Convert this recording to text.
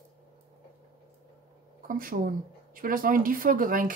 Komm schon. Ich will das noch in die Folge reinkriegen.